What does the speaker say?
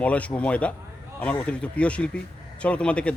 মলয় শুভময়দা, আমার অতিরিক্ত প্রিয় শিল্পী। চলো তোমাদেরকে।